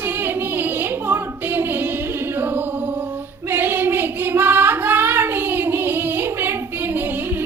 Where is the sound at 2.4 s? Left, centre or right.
Right.